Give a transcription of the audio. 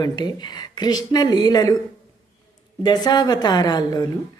అంటే కృష్ణ లీలలు దశావతారాల్లోనూ.